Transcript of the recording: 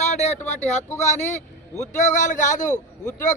మాట్లాడేటువంటి హక్కు కానీ ఉద్యోగాలు కాదు.